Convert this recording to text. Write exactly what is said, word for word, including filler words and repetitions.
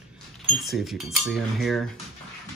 Let's see if you can see them here.